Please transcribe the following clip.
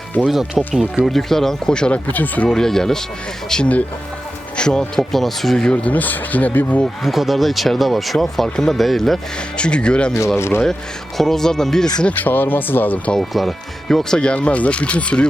O yüzden topluluk gördükleri an koşarak bütün sürü oraya gelir. Şimdi şu an toplanan sürüyü gördünüz. Yine bir bu kadar da içeride var. Şu an farkında değiller. Çünkü göremiyorlar burayı. Horozlardan birisinin çağırması lazım tavukları. Yoksa gelmezler. Bütün sürüyü